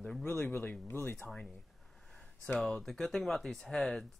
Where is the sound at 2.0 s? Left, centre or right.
Centre.